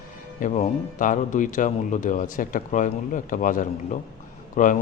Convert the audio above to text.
এবং তারও দুইটা মূল্য দেওয়া আছে, একটা ক্রয় মূল্য, একটা বাজার মূল্য। ক্রয়।